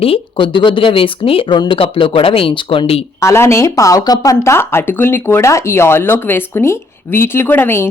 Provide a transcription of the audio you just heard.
కొద్ది కొద్దిగా వేసుకుని 2 కప్పులు కూడా వేయించుకోండి. అలానే పావు కప్పు అంతా అటుకుల్ని కూడా ఈ ఆయిల్లోకి వేసుకుని వీటిని కూడా.